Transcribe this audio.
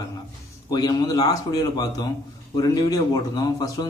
Okay, நம்ம வந்து last வீடியோவில் பார்த்தோம், ஒரு ரெண்டு வீடியோ போட்டிருந்தோம். ஃபர்ஸ்ட் வந்து